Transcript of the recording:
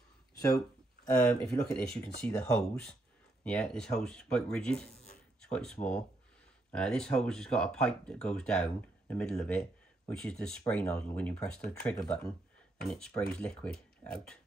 So if you look at this, you can see the hose. Yeah, this hose is quite rigid. It's quite small. This hose has got a pipe that goes down the middle of it, which is the spray nozzle when you press the trigger button and it sprays liquid out.